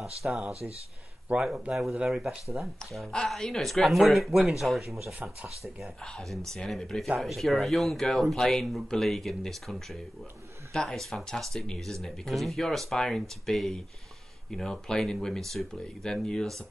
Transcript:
Stars is right up there with the very best of them. So, You know, it's great. And Women's Origin was a fantastic game. I didn't see any of it, but if you're a young girl playing rugby league in this country, that is fantastic news, isn't it? Because if you're aspiring to be, you know, playing in Women's Super League, then you're